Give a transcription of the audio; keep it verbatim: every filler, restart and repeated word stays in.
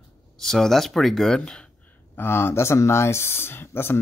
So that's pretty good. Uh, that's a nice, that's a